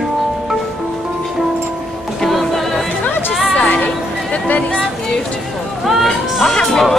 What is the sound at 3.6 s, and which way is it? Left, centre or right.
Music, left.